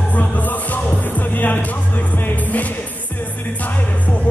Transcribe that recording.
Brothers are soul. Kentucky Gunslicks made men. Sin City Titan, Fort.